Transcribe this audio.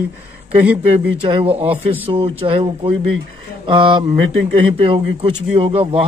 कहीं पे भी, चाहे वो ऑफिस हो, चाहे वो कोई भी मीटिंग कहीं पे होगी, कुछ भी होगा, वहां।